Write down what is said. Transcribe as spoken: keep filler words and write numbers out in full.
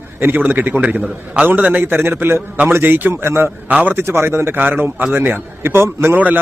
എനിക്ക് ഇവിടുന്ന് കിട്ടിക്കൊണ്ടിരിക്കുന്നത്. അതുകൊണ്ട് തന്നെ ഈ തെരഞ്ഞെടുപ്പിൽ നമ്മൾ ജയിക്കും എന്ന് ആവർത്തിച്ച് പറയുന്നതിന്റെ കാരണവും അത് തന്നെയാണ്. ഇപ്പം നിങ്ങളോടെല്ലാം.